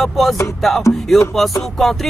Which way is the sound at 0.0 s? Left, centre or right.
Centre.